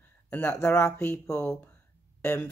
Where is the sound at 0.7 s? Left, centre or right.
Left.